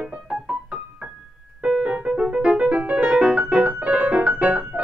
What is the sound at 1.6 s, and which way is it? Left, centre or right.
Music, right.